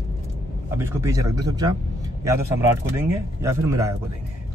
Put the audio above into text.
अब इसको पीछे रख दो चुपचाप, या तो सम्राट को देंगे या फिर मिराया को देंगे।